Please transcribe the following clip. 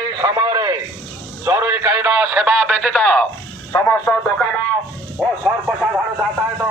ସମୟରେ ଜରୁରୀକାଳୀନ ସେବା ବ୍ୟତୀତ ସମସ୍ତ ଦୋକାନ ଓ ସର୍ବସାଧାରଣ ଯାତାୟାତ।